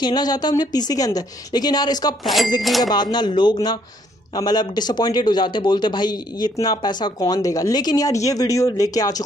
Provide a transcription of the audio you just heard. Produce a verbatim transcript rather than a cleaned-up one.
खेलना चाहता है अपने पीसी के अंदर। लेकिन यार इसका प्राइस देखने के बाद ना लोग ना मतलब डिसअपॉइंटेड हो जाते हैं, बोलते भाई ये इतना पैसा कौन देगा। लेकिन यार ये वीडियो लेके आ चुका।